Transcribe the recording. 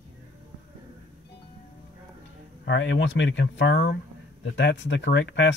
All right, it wants me to confirm that that's the correct